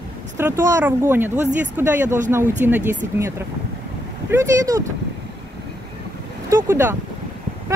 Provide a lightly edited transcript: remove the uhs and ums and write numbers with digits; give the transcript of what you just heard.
С тротуаров гонят. Вот здесь куда я должна уйти на 10 метров? Люди идут. Кто куда?